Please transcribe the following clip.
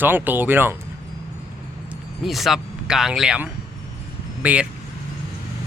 สองตัวพี่น้อง มี sub กลางแหลม เบส